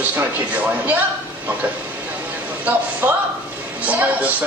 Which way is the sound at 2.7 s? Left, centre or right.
Right.